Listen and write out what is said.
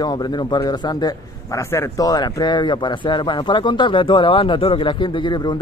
Vamos a prender un par de horas antes para hacer toda la previa, para hacer, bueno, para contarle a toda la banda todo lo que la gente quiere preguntar.